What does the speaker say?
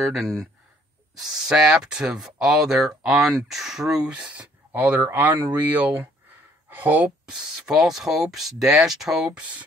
And sapped of all their untruth, all their unreal hopes, false hopes, dashed hopes.